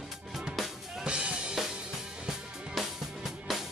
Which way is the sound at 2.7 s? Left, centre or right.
Centre.